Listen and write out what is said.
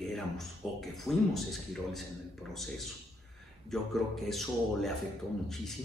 Éramos o que fuimos esquiroles en el proceso. Yo creo que eso le afectó muchísimo.